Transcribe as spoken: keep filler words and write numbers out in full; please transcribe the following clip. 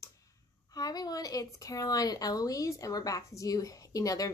Hi everyone, it's Caroline and Eloise, and we're back to do another